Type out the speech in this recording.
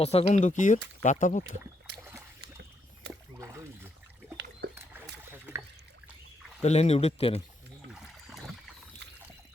পচা গন্ধ কি এর পাতা পোতা? তাহলে এনে উঠতে পারেন।